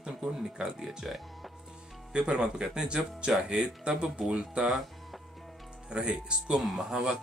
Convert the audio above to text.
उनको निकाल दिया जाए। फिर परमात्मा कहते हैं जब चाहे तब बोलता रहे, इसको महावाक्य।